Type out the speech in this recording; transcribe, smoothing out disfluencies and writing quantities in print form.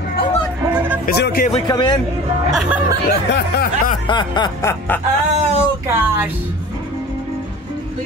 Oh, look. Is it okay if we come in? Oh, gosh.